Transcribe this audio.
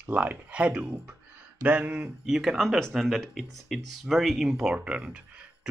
like Hadoop, then you can understand that it's very important